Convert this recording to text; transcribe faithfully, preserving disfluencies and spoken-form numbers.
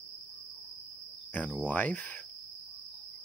And wife?